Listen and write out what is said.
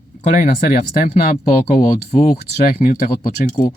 Kolejna seria wstępna, po około 2-3 minutach odpoczynku.